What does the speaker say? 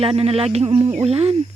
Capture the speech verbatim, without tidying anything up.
Na na laging umuulan.